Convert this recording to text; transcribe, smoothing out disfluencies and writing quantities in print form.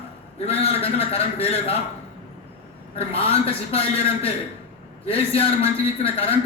24 గంటల కరెంటు తేలేదా? మరి మా అంత సిపాయి లేరంటే కేసీఆర్ మంచిగా ఇచ్చిన కరెంటు.